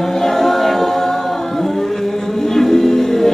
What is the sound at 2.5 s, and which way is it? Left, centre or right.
Music, centre.